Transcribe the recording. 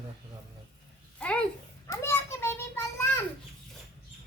এই আমি একটা বেবি পারলাম।